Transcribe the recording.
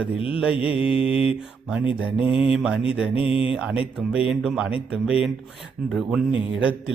இல்லையே. மனிதனே மனிதனே, அனைத்தும் வேண்டும் அனைத்தும் வேண்டும் என்று உன்னிடத்தில்.